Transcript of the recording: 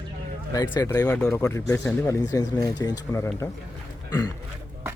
Right side driver door ఒకటి replace అయింది. వాళ్ళు ఇన్సూరెన్స్ చేయించుకున్నారంట.